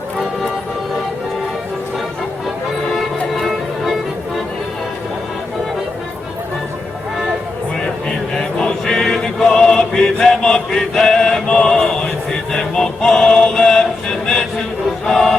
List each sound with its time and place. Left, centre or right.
2.9 s music: centre
8.4 s chant: centre
15.0 s music: centre